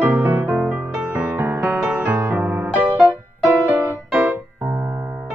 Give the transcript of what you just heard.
(no speech)